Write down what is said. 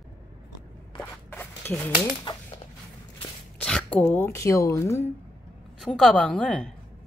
이렇게 작고 귀여운 손가방을.